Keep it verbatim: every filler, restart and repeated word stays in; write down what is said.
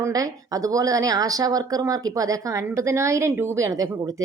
ഉണ്ട്. അതുപോലെ തന്നെ ആശാ വർക്കർമാർക്ക് ഇപ്പോൾ അദ്ദേഹം അൻപതിനായിരം രൂപയാണ് അദ്ദേഹം കൊടുത്തത്.